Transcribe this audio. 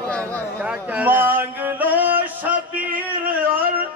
मांग लो शबीर और।